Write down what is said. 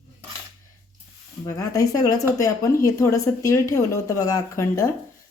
बघा आता हे सगळंच होतंय. आपण हे थोडंसं तीळ ठेवलं होतं बघा अखंड.